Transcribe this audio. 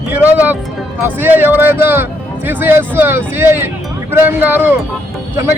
ఈరోజు ఆ సిఐ ఎవరైతే సిసిఎస్ సిఐ ఇబ్రాహిం గారు.